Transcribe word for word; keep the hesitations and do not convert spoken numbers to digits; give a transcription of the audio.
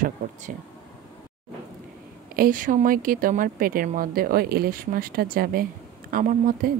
করছে। এই সময় কি তোমার পেটের মধ্যে ওই ইলিশ মাছটা যাবে? আমার মতে।